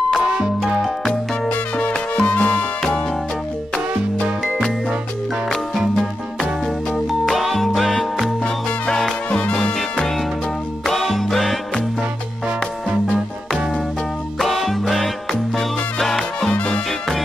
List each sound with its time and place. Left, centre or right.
0.2 s music: right
1.5 s music: left
7.1 s music: centre
9.3 s music: left
9.8 s music: centre
14.4 s music: centre
16.5 s music: left